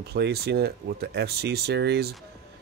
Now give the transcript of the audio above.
Replacing it with the FC series.